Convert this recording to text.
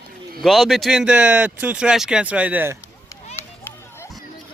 Go between the two trash cans right there.